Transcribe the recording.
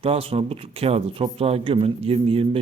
Daha sonra bu kağıdı toprağa gömün. 20-25